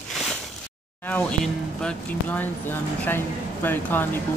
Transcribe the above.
Now in Burger King, guys, Shane very kindly bought.